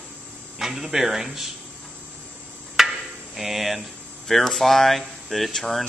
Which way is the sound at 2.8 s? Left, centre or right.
Centre.